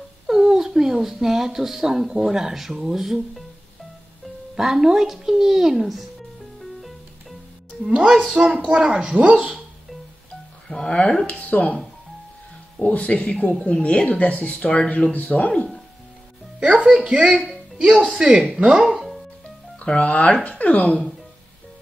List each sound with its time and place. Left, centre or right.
0.3 s speech: centre
4.6 s speech: centre
6.6 s music: centre
7.9 s speech: centre
10.9 s speech: centre
11.2 s speech: left
12.8 s speech: left
15.1 s speech: left
16.5 s speech: centre
18.9 s music: centre
19.8 s speech: left